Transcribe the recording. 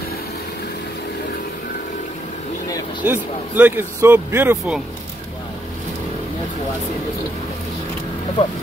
This lake is so beautiful.